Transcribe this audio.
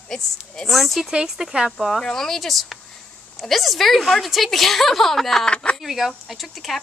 It's Once he takes the cap off. Here, let me just. This is very hard to take the cap off now. Here we go. I took the cap.